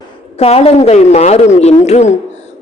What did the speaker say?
காலங்கள் மாறும் என்றும்.